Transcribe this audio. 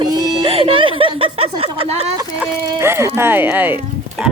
Pagkagusto sa tsokolate. Ay, ay.